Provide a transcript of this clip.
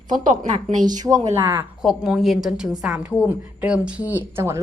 ฝนตกหนักในช่วงเวลา 6 โมงเย็นจนถึง 3 ทุ่ม เริ่มที่จังหวัด